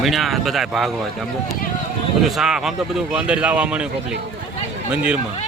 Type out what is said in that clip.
મીણા બધા ભાગવા છે. આમ તો બધું સાફ, આમ તો બધું અંદર જવા મળે પબ્લિક મંદિરમાં.